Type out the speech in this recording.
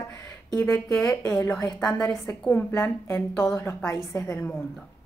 y de que los estándares se cumplan en todos los países del mundo.